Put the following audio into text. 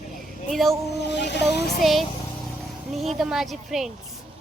इकडं ऊस आहे आणि इथं माझी फ्रेंड्स.